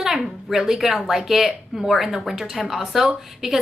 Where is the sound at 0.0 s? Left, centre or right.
Centre.